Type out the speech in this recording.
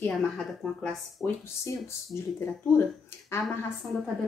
Que é amarrada com a classe 800 de literatura, a amarração da tabela.